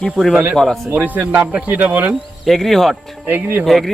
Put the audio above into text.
কি পরিমাণ ফল আছে। মরিচের নামটা কি এটা বলেন? Agri hot. Agri.